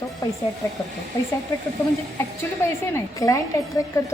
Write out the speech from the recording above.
पैसे अट्रॅक्ट करतो. पैसे अट्रॅक्ट करतो म्हणजे ॲक्च्युली पैसे नाही, क्लायंट अट्रॅक्ट करतो.